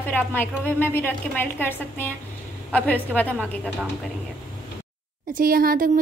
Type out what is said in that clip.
फिर आप माइक्रोवेव में भी रख के मेल्ट कर सकते हैं और फिर उसके बाद हम आगे का काम करेंगे। अच्छा, यहाँ तक।